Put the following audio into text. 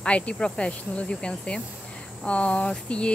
IT professionals, you can say, CA.